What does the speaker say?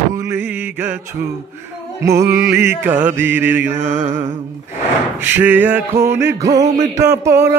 ভুলেই গেছো মল্লিকাদের নাম, সে এখন ঘোমটা পরা।